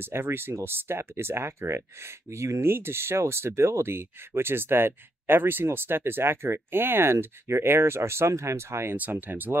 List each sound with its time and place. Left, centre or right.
0.0 s speech: right
8.9 s speech: right